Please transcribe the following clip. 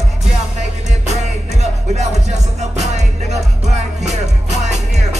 Yeah, I'm making it rain, nigga. But I was just on the plane, nigga. Flying here, flying here.